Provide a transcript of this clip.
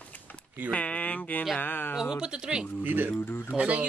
Hanging out. Well, who put the 3? He did. And then you.